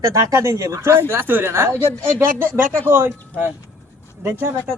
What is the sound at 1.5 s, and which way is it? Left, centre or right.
Speech, right.